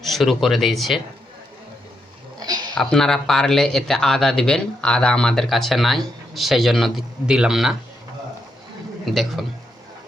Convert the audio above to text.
শুরু করে দিয়েছে। আপনারা পারলে এতে আদা দিবেন, আদা আমাদের কাছে নাই সেই জন্য দিলাম না। দেখুন।